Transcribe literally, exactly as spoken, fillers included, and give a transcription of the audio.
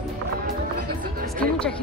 Es que hay mucha gente.